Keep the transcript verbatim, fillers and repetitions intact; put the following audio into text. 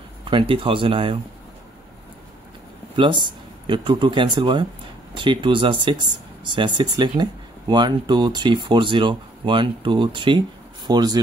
Twenty thousand आयो। Plus yo to to cancel भयो, three two जा six, यहाँ six लेख्ने, one two three four zero, one two three four zero.